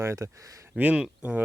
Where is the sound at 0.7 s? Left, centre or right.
Centre.